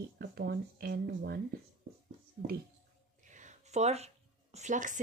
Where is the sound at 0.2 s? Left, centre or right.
Right.